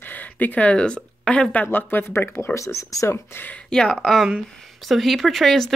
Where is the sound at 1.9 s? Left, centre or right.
Left.